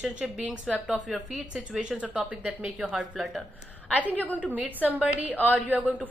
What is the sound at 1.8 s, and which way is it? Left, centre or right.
A woman's voice, right.